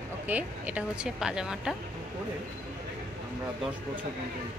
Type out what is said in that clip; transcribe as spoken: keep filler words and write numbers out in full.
ওকে, এটা হচ্ছে পাজামাটা। করে আমরা দশ বছর পর্যন্ত।